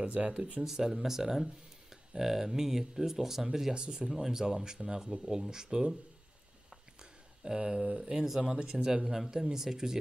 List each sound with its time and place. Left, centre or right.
0.0 s speech: right
0.7 s speech: centre
3.7 s speech: centre
7.0 s speech: right